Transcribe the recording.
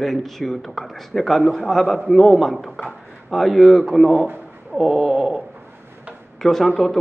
連中とかですね、ハーバート・ノーマンとか、ああいうこの共産党と。